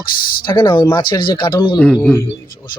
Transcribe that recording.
থাকে না, ওই মাছের যে কার্টুনগুলো, ওসব।